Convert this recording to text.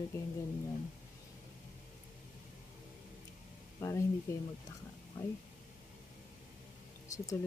Kayong ganyan. Para hindi kayo magtaka, okay? So, tuloy.